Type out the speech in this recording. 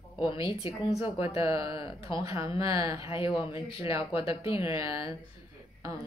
我们一起工作过的同行们，还有我们治疗过的病人。